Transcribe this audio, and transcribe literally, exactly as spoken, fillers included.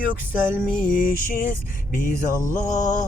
Yükselmişiz biz Allah.